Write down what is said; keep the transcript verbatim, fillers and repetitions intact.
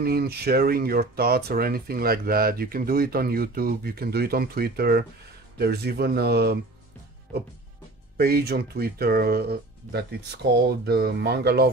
In sharing your thoughts or anything like that. You can do it on YouTube, you can do it on Twitter. There's even a, a page on Twitter uh, that it's called uh, Manga.